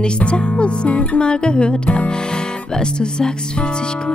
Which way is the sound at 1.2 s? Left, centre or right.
Left.